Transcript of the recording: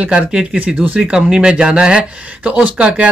करके किसी दूसरी कंपनी में जाना है तो उसका क्या।